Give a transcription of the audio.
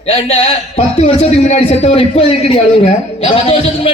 என்ன? 10 வருஷத்துக்கு முன்னாடி செத்தவரை இப்ப எதுக்குடி அழுகுற? ஏன் 10 வருஷத்துக்கு முன்னாடி?